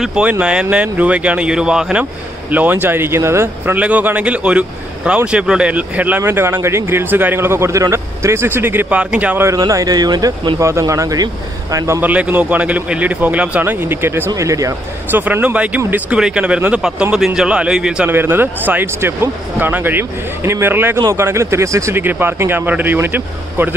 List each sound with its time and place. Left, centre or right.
0.2 s speech: centre
2.5 s a man's voice: right
3.7 s speech: centre
6.2 s a man's voice: right
8.9 s speech: centre
9.6 s speech: right
10.6 s speech: right
12.0 s a man's voice: centre
14.3 s a man's voice: right
15.0 s a man's voice: right; by 18.1 s centre
18.1 s a man's voice: right
21.9 s a man's voice: right